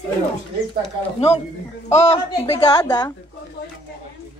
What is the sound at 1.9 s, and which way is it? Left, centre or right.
A woman's voice, centre.